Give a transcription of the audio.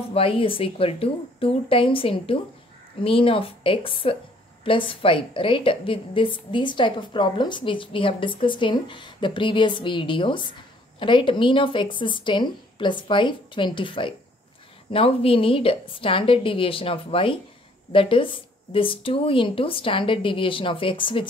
Y is equal to 2 times into mean of x plus 5, right? With these type of problems which we have discussed in the previous videos, right? Mean of x is 10 plus 5, 25. Now we need standard deviation of y, that is this 2 into standard deviation of x, which